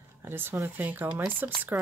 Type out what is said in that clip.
I just want to thank all my subscribers.